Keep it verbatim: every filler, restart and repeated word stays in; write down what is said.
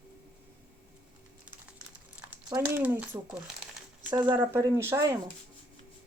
Ванільний цукор. Все зараз перемішаємо.